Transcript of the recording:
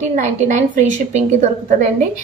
1999 free షిప్పింగ్కి దొరుకుతుందండి.